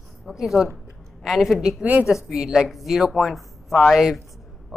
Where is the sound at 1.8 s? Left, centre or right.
Right.